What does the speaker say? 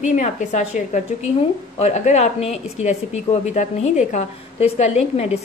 मैं आपके साथ शेयर कर चुकी हूँ और अगर आपने इसकी रेसिपी को अभी तक नहीं देखा तो इसका लिंक मैं।